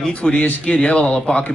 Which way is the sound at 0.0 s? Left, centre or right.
Centre.